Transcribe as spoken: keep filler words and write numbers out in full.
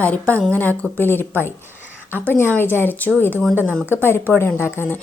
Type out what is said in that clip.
പരിപ്പ് അങ്ങനെ ആ കുപ്പിയിലിരിപ്പായി. അപ്പം ഞാൻ വിചാരിച്ചു ഇതുകൊണ്ട് നമുക്ക് പരിപ്പുവട ഉണ്ടാക്കാമെന്ന്.